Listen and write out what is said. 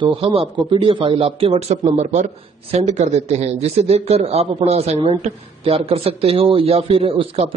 तो हम आपको PDF file आपके व्हाट्सएप नंबर पर सेंड कर देते हैं, जिसे देखकर आप अपना असाइनमेंट तैयार कर सकते हो या फिर उसका।